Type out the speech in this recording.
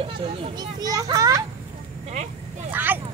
Đi xe hả?